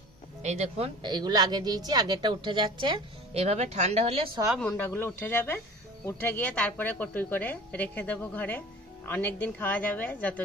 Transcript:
এই দেখুন, এগুলো আগে দিয়েছি, আগেরটা উঠে যাচ্ছে। এভাবে ঠান্ডা হলে সব মন্ডাগুলো উঠে যাবে। উঠে গিয়ে তারপরে কটুই করে রেখে দেবো ঘরে, অনেকদিন খাওয়া যাবে। যত।